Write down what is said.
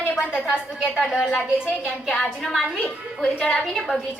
પણ તથાસ્તુ કહેતા ડર લાગે છે, કેમ કે આજનો માનવી ફૂલ ચડાવીને બગીચો.